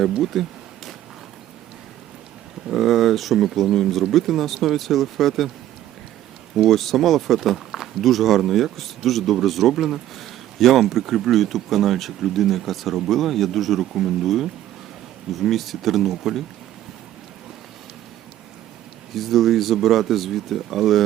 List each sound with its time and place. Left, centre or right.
0.1 s speech: centre
2.6 s speech: centre
6.6 s speech: centre
19.1 s speech: centre